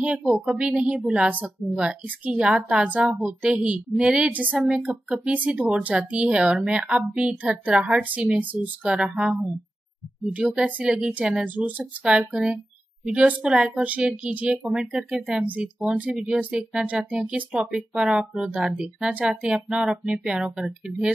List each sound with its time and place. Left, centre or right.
0.0 s a woman's voice: centre
4.6 s a woman's voice: centre